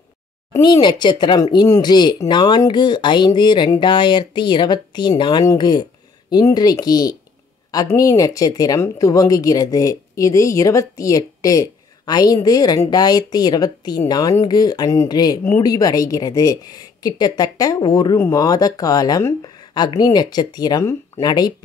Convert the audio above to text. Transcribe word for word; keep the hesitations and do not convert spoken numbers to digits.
அக்னி நட்சத்திரம் இன்று நான்கு ஐந்து ரெண்டாயிரத்தி இருபத்தி நான்கு இன்றைக்கு அக்னி நட்சத்திரம் துவங்குகிறது. இது இருபத்தி எட்டு ஐந்து ரெண்டாயிரத்தி இருபத்தி நான்கு அன்று முடிவடைகிறது. கிட்டத்தட்ட ஒரு மாத காலம் அக்னி நட்சத்திரம் நடை.